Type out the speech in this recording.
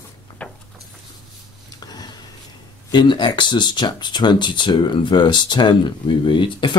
In Exodus chapter 22 and verse 10 we read, "If